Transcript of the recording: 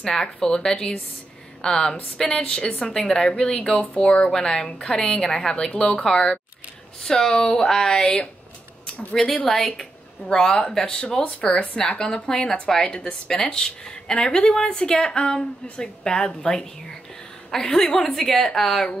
Snack full of veggies. Spinach is something that I really go for when I'm cutting and I have like low carb. So I really like raw vegetables for a snack on the plane. That's why I did the spinach. And I really wanted to get, there's like bad light here. I really wanted to get